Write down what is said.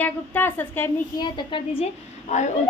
Gupta subscribe नहीं किया है तो कर दीजिए और।